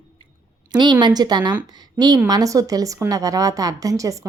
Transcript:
నీ మంచితనం, నీ మనసు తెలుసుకున్న తర్వాత అర్థం చేసుకున్న.